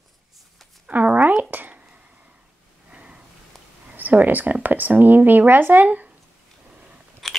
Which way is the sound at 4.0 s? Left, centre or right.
Right.